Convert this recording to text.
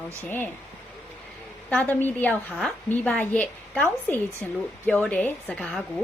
ရှင်။သားသမီးတယောက်ဟာမိဘရဲ့ကောင်းစေချင်လို့ပြောတဲ့စကားကို